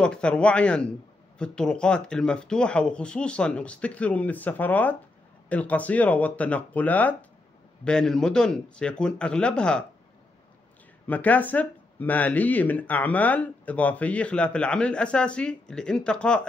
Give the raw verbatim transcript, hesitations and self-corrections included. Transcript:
أكثر وعيا في الطرقات المفتوحة، وخصوصا أنكم ستكثروا من السفرات القصيرة والتنقلات بين المدن، سيكون أغلبها مكاسب مالية من أعمال إضافية خلاف العمل الأساسي اللي أنت.